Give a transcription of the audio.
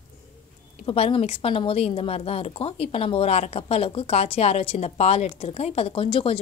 இப்போ பாருங்கள், மிக்ஸ் பண்ணும் போது இந்த மாதிரி தான் இருக்கும். இப்போ நம்ம ஒரு அரை கப் அளவுக்கு காய்ச்சி ஆற வச்சு இந்த பால் எடுத்துருக்கேன். இப்போ அது கொஞ்சம் கொஞ்சம்.